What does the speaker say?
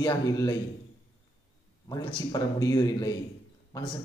இல்லை, மகிழ்ச்சி பெற முடியவில்லை, மனசு.